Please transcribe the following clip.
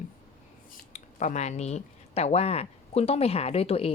ประมาณนี้ แต่ว่าคุณต้องไปหาด้วยตัวเอง